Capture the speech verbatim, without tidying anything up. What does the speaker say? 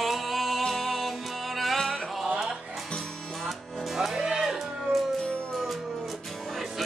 At home.